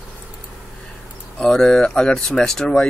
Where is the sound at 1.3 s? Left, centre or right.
Centre.